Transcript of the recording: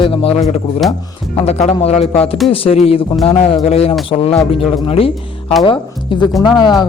இந்த முதலாளி கிட்ட கொடுக்குறான். அந்த கடை முதலாளி பார்த்துட்டு சரி இதுக்குண்டான விலையை நம்ம சொல்லலாம் அப்படின்னு சொல்கிறதுக்கு முன்னாடி அவள் இதுக்குண்டான